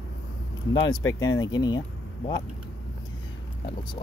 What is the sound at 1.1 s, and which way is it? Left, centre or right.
Speech, centre.